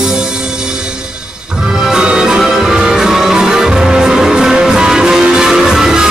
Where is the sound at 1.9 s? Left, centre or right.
Centre.